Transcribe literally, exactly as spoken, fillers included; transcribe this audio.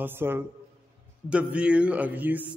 Also, the view of Houston.